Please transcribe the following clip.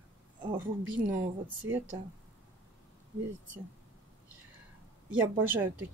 Рубинового цвета. Видите? Я обожаю такие.